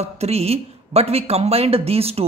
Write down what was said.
3, but we combined these two.